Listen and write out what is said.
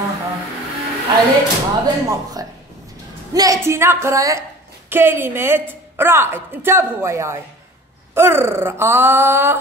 على هذا الموقع. نأتي نقرأ كلمة رائد، انتبهوا وياي. R A.